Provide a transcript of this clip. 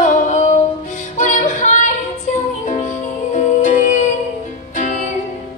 What am I doing here?